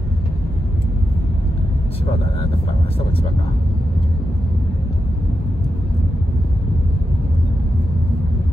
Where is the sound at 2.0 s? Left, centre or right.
Centre.